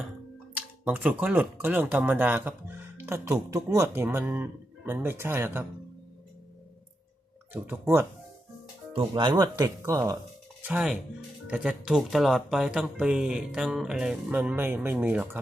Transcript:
บางสูตรก็หลุดก็เรื่องธรรมดาครับ ถ้าถูกทุกงวดนี่มันไม่ใช่แล้วครับ ถูกทุกงวด ถูกหลายงวดติดก็ใช่ แต่จะถูกตลอดไปทั้งปีทั้งอะไรมันไม่มีหรอกครับ